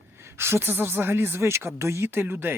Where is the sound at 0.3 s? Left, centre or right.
Right.